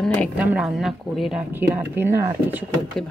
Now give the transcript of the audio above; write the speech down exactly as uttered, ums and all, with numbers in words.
একদম রান্না করে রাখি, রাতে না আর কিছু করতে।